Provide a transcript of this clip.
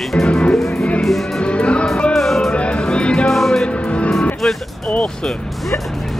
World as we know it. It was awesome.